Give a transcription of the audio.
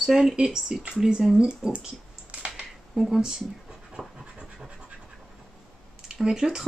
Seul et c'est tout les amis. Ok. On continue. Avec le